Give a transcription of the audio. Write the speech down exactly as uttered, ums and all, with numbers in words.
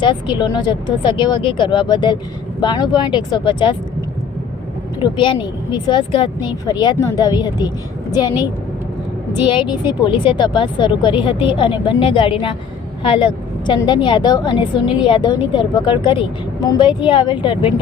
પચાસ કિલોનો જથ્થો સગેવગે કરવા બદલ બાણું પોઈન્ટ એકસો પચાસ રૂપિયાની વિશ્વાસઘાતની ફરિયાદ નોંધાવી હતી, જેની જીઆઈડીસી પોલીસે તપાસ શરૂ કરી હતી અને બંને ગાડીના હાલક ચંદન યાદવ અને સુનિલ યાદવની ધરપકડ કરી મુંબઈથી આવેલ ટર્પેન્ટાઇન.